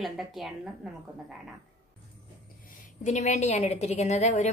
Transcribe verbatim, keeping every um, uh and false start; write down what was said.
എന്തൊക്കെയാണെന്ന് നമുക്കൊന്ന് കാണാം. ഇതിനു വേണ്ടി ഞാൻ എടുത്തിരിക്കുന്നത് ഒരു